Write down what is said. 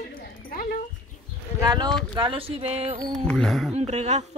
Galo. Galo si ve un regazo.